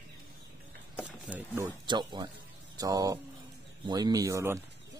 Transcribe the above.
Đấy, đổ chậu cho muối mì vào luôn.